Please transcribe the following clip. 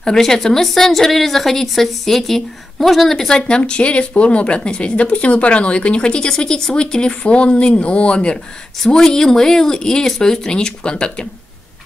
Обращаться в мессенджер или заходить в соцсети. Можно написать нам через форму обратной связи. Допустим, вы параноик и не хотите светить свой телефонный номер, свой e-mail или свою страничку ВКонтакте.